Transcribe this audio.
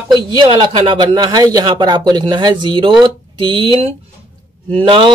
आपको ये वाला खाना भरना है। यहाँ पर आपको लिखना है 0 3 9।